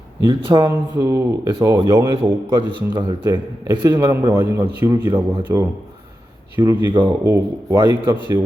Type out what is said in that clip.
1차 함수에서 0에서 5까지 증가할 때 x 증가량분의 y 증가를 기울기라고 하죠. 기울기가 5, y 값이.